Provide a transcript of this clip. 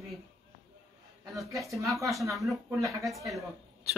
أنا طلعت معاكم عشان اعمل لكم كل حاجات حلوة.